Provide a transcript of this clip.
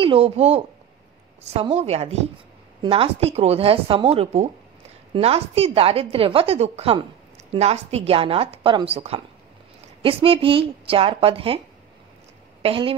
लोभो समो व्याधि, नास्ति क्रोध समो रिपु, नास्ति दारिद्र्यवत दुखम, नास्ति ज्ञानात् परम सुखम। इसमें भी चार पद हैं। पहले।